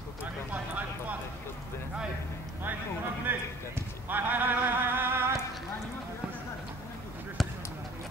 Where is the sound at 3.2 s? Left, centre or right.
Right.